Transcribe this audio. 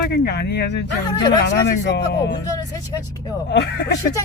게 아니에요, 진짜. 하루 11시간씩 운전을 안 하는 거. 수업하고 운전을 3시간씩 해요. 우리 실장.